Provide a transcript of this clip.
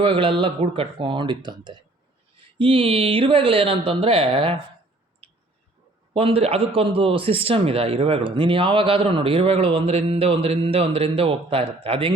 ಇರುವೆಗಳೆಲ್ಲ ಗೂಡು ಕಟ್ಕೊಂಡಿತ್ತಂತೆ. ಈ ಇರುವೆಗಳೇನಂತಂದರೆ ಅದಕ್ಕೊಂದು ಸಿಸ್ಟಮ್ ಇದೆ. ಇರುವೆಗಳು ನೀನು ಯಾವಾಗಾದರೂ ನೋಡಿ, ಇರುವೆಗಳು ಒಂದರಿಂದ ಒಂದರಿಂದ ಒಂದರಿಂದ ಹೋಗ್ತಾ ಇರುತ್ತೆ. ಅದು ಹೆಂಗೆ.